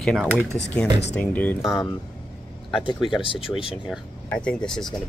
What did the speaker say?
Cannot wait to scan this thing, dude. I think we got a situation here. I think this is going to